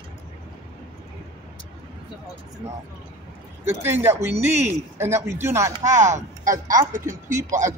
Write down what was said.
The thing that we need and that we do not have as African people, as